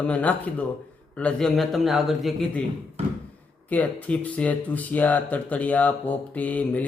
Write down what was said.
તમે નાખી દો એટલે જે મેં તમને આગળ જે કીધી કે થીપ છે, ચૂસિયા, તડતડિયા, પોપટી, મિલી.